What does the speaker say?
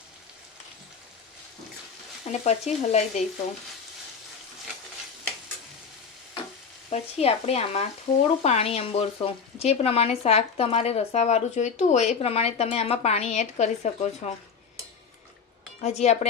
અને પછી હલાવી દઈશું. પછી આપણે આમાં થોડું પાણી અંબોરશું. જે પ્રમાણે શાક તમારે રસાવાળું જોઈતું હોય એ પ્રમાણે તમે આમાં પાણી એડ કરી શકો છો. હજી આપણે